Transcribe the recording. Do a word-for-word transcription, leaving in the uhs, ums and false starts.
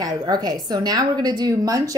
Okay, so now we're gonna do Munch.